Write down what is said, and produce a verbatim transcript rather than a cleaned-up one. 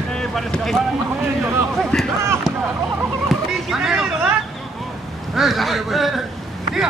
Para escapar ahí en medio.